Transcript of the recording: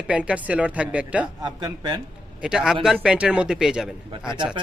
Pant কাট সেলোয়ার থাকবে একটা। Afghan pant, এটা আফগান প্যান্টের মধ্যে পেয়ে যাবেন। আচ্ছা।